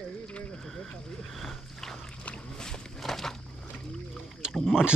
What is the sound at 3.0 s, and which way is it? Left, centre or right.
Walk, centre.